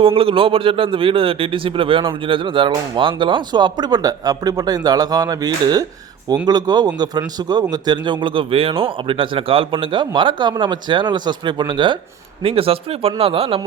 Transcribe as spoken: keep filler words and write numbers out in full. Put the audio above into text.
உங்களுக்கு லோ பட்ஜெட்டில் இந்த வீடு டிடிசிபியில் வேணும் அப்படின்னு சொல்லியாச்சுன்னா தாராளமாக வாங்கலாம். ஸோ அப்படிப்பட்ட அப்படிப்பட்ட இந்த அழகான வீடு உங்களுக்கோ உங்கள் ஃப்ரெண்ட்ஸுக்கோ உங்கள் தெரிஞ்சவங்களுக்கோ வேணும் அப்படின்னாச்சுன்னா கால் பண்ணுங்கள். மறக்காமல் நம்ம சேனலை சப்ஸ்கிரைப் பண்ணுங்கள். நீங்கள் சப்ஸ்கிரைப் பண்ணால் தான் நம்ம.